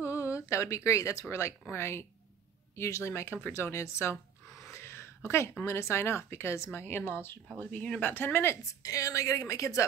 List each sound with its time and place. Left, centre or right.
0.0 s a sound: left
1.7 s speech: left
4.6 s a sound: left
5.7 s speech: left
7.6 s speech: left
8.8 s a woman's voice: left